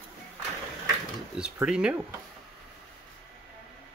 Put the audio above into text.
Is pretty new.